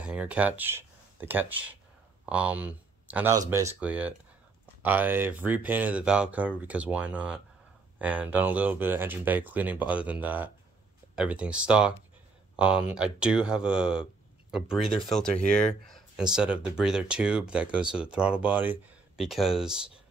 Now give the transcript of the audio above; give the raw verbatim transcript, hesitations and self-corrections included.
Hanger catch, the catch. Um, and that was basically it. I've repainted the valve cover because why not, and done a little bit of engine bay cleaning, but other than that, everything's stock. Um, I do have a, a breather filter here instead of the breather tube that goes to the throttle body, because